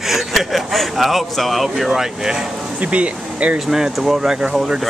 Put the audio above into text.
I hope so. I hope you're right, man. You beat Aries Merritt, the world record holder.